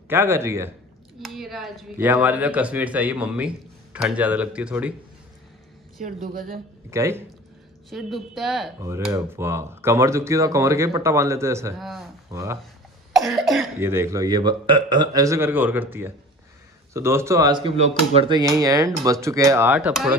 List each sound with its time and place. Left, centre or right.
0.1 s speech: centre
6.2 s speech: right
6.9 s speech: centre
7.9 s speech: centre
13.1 s speech: centre